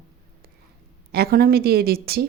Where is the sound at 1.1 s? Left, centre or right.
Right.